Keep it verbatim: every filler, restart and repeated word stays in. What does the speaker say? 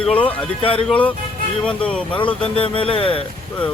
ಅಧಿಕಾರಿಗಳು ಈ ಒಂದು ಮರಳು ದಂಧೆಯ ಮೇಲೆ.